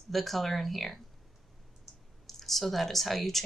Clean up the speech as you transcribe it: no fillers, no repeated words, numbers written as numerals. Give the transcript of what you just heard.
the color in here. So that is how you change.